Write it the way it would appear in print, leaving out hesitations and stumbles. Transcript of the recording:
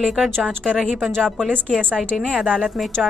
लेकर जांच कर रही पंजाब पुलिस की एसआईटी ने अदालत में 4